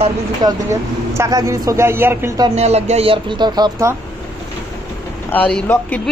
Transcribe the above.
Service भी कर देंगे। चाका गिरीस हो गया, एयर फिल्टर नया लग गया, एयर फिल्टर खराब था। और ये लॉक किट भी।